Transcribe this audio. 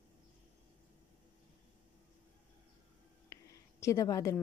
كده بعد.